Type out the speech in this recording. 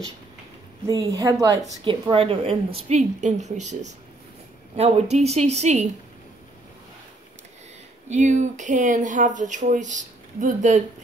The headlights get brighter and the speed increases. Now with DCC, you can have the choice, the